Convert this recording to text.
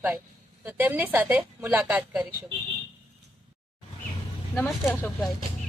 ભાઈ, તો તેમની સાથે મુલાકાત કરીશું. નમસ્તે અશોકભાઈ.